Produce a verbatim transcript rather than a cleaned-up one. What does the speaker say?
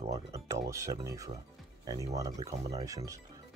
Like a dollar seventy for any one of the combinations.